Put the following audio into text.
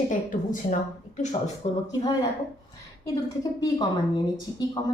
সেটা একটু বুঝে নাও, একটু সলভ করবো কীভাবে। দেখো, এই দুটো থেকে পি কমন নিয়ে নিচ্ছি। P common.